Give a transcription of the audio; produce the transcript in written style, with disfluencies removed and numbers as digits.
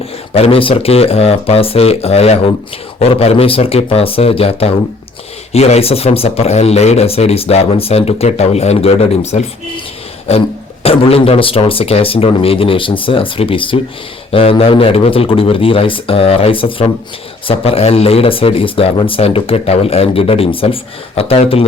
परमेश्वर के पास आया हूँ और परमेश्वर के पास जाता हूँ. He rises from supper and laid aside his garments and took a towel and girded himself and pulling down strongholds, casting down imaginations, as free peace. നാവിനെ അടിമത്തിൽ കുടിവരുത്തി. Rises from supper and laid aside his garments and took a towel and girded himself. അത്താഴത്തിൽ.